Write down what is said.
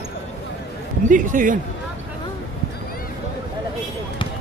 Hindi, sa'yo yan.